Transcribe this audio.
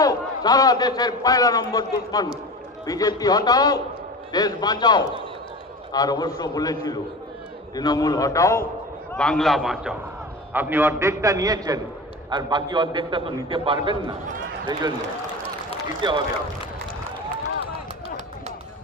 সারা দেশের পয়লা নম্বর দুশ্মন। বিজেপি হটাও, দেশ বাঁচাও। আর অবশ্য বলেছিল তৃণমূল হটাও, বাংলা বাঁচাও। আপনি অর্ধেকটা নিয়েছেন, আর বাকি অর্ধেকটা তো নিতে পারবেন না, সেই জন্য দিতে হবে আপনাকে।